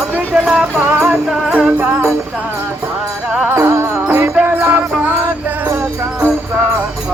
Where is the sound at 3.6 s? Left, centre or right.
Right.